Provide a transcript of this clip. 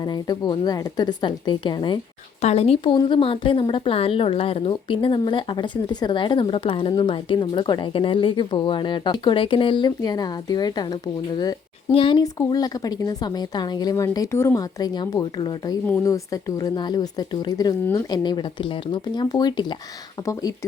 ആയിട്ട് പോകുന്നത് അടുത്തൊരു സ്ഥലത്തേക്കാണ്. പളനി പോകുന്നത് മാത്രമേ നമ്മുടെ പ്ലാനിലുള്ളായിരുന്നു. പിന്നെ നമ്മൾ അവിടെ ചെന്നിട്ട് ചെറുതായിട്ട് നമ്മുടെ പ്ലാനൊന്ന് മാറ്റി നമ്മൾ കൊടൈക്കനാലിലേക്ക് പോവുകയാണ് കേട്ടോ. ഈ കൊടൈക്കനാലിലും ഞാൻ ആദ്യമായിട്ടാണ് പോകുന്നത്. ഞാൻ ഈ സ്കൂളിലൊക്കെ പഠിക്കുന്ന സമയത്താണെങ്കിലും one day tour മാത്രമേ ഞാൻ പോയിട്ടുള്ളൂ കേട്ടോ. ഈ 3 ദിവസത്തെ ടൂറ്, 4 ദിവസത്തെ ടൂറ് ഇതിനൊന്നും എന്നെ വിടത്തില്ലായിരുന്നു. അപ്പം ഞാൻ പോയിട്ടില്ല. അപ്പം ഈ